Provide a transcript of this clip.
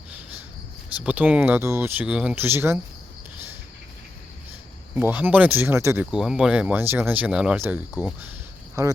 그래서 보통 나도 지금 한 2시간? 뭐 한 번에 2시간 할 때도 있고 한 번에 뭐 1시간 1시간 나눠 할 때도 있고 하루에.